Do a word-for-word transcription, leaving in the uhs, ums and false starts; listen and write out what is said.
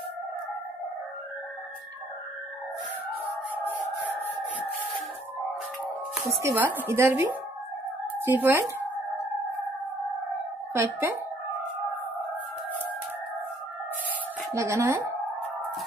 उसके बाद इधर भी three point five पे लगाना है।